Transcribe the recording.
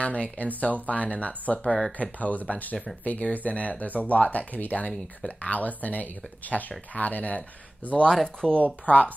And so fun, and that slipper could pose a bunch of different figures in it. There's a lot that could be done. I mean, you could put Alice in it, you could put the Cheshire Cat in it. There's a lot of cool props.